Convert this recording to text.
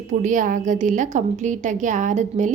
ಪುಡಿ ಆಗೋದಿಲ್ಲ. ಕಂಪ್ಲೀಟಾಗಿ ಆರಿದ್ಮೇಲೆ.